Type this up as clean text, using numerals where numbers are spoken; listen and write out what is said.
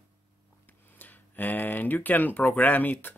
And you can program it.